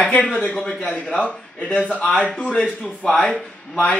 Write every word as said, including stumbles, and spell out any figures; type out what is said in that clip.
Bracket में देखो मैं क्या लिख रहा हूं, it is R two raise to five.